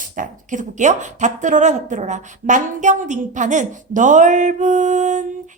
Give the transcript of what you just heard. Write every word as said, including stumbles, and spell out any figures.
자, 계속 볼게요. 다 들어라, 다 들어라. 만경딩파는 넓은.